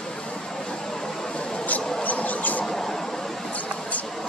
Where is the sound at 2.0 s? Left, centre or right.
Left.